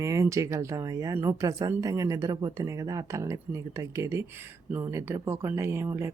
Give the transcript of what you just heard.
మేమేం చేయగలుగుతామయ్యా? నువ్వు ప్రశాంతంగా నిద్రపోతేనే కదా ఆ తలనొప్పి నీకు తగ్గేది. నువ్వు నిద్రపోకుండా ఏం లేకుండా.